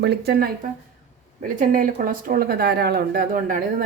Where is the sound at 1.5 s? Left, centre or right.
Right.